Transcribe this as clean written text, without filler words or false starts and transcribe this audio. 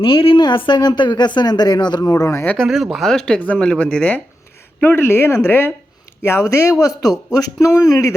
ನೀರಿನ ಅಸಂಗತ ವಿಕಸನ ಎಂದರೆ ಏನಾದರೂ ನೋಡೋಣ, ಯಾಕಂದರೆ ಇದು ಬಹಳಷ್ಟು ಎಕ್ಸಾಮಲ್ಲಿ ಬಂದಿದೆ. ನೋಡ್ರಿ, ಏನಂದರೆ ಯಾವುದೇ ವಸ್ತು ಉಷ್ಣವನ್ನು ನೀಡಿದರೆ.